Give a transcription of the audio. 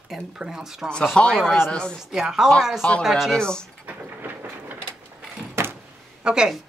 And pronounced wrong. So holler at us. Notice, yeah, holler at us if that's you. Okay.